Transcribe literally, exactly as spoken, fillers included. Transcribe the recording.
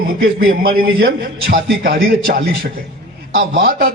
મુકેશભાઈ અંબાણીની જેમ છાતી કાઢીને ચાલી શકે. આ વાત.